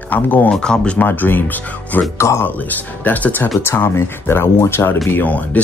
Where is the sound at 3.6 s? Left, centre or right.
Left.